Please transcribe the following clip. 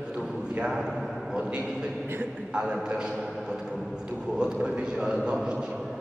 W duchu wiary, modlitwy, ale też w duchu odpowiedzialności.